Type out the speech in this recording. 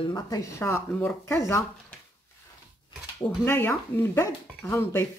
المطيشه المركزة. وهنايا من بعد غنضيف.